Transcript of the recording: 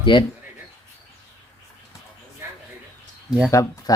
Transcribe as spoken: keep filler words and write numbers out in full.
เจ็ด เนี่ย กับ